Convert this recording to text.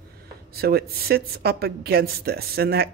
So it sits up against this, and that